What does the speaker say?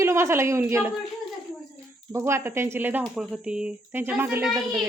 Kilo मसाला घेऊन गेलं. बघू आता, त्यांची लय धावपळ होती, त्यांच्या मागे लय दगदग.